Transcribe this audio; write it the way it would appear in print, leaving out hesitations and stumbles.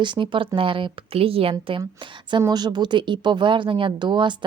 Колишні партнери, клієнти. Це може бути і повернення до